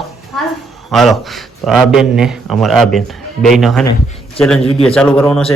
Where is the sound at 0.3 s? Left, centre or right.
Centre.